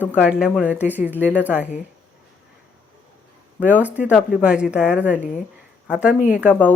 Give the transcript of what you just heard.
काढल्यामुळे ते शिजलेलंच आहे. व्यवस्थित आपली भाजी तयार झाली आहे. आता मी एका बाउल.